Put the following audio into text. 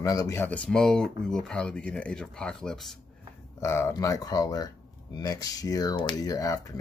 Now that we have this mode, we will probably be getting Age of Apocalypse Nightcrawler next year or the year after.